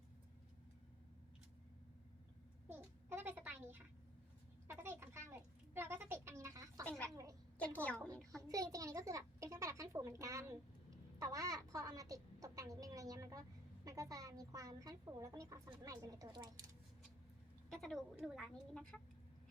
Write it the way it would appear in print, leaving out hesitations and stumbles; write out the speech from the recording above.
นี่ก็จะเป็นสไตล์นี้ค่ะ เราก็จะติดสองข้างเลย เราก็จะติดอันนี้นะคะสองข้างเลย เกี่ยวๆ คือจริงๆอันนี้ก็คือแบบเป็นเครื่องประดับฮั่นฝูเหมือนกัน แต่ว่าพอเอามาติดตกแต่งนิดนึงอะไรเงี้ยมันก็จะมีความฮั่นฝูแล้วก็มีความสมัยใหม่อยู่ในตัวด้วย ก็จะดูหรูหรานิดนึงนะคะ